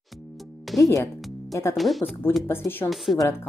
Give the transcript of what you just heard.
Привет! Этот выпуск будет посвящен сывороткам.